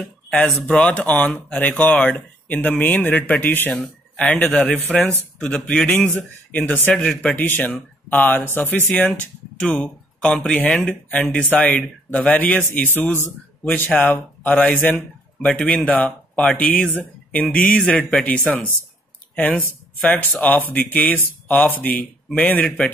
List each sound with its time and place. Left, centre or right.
0.7 s a man's voice: centre
3.7 s speech: centre
4.3 s a man's voice: centre
17.8 s speech: centre
20.0 s a man's voice: centre